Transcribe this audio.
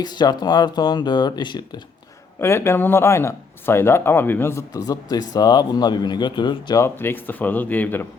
Eksi çarptım, artı 14 eşittir. Öğretmenim bunlar aynı sayılar ama birbirine zıttı. Zıttıysa bunlar birbirini götürür. Cevap direkt sıfırdır diyebilirim.